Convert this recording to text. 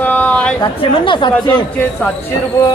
700 म्हण ना, 700. कदमचे 700 रुपये.